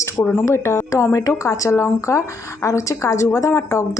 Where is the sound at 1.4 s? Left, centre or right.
Left.